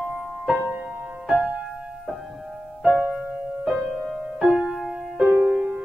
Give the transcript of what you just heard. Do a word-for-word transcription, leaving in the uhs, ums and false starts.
(no speech)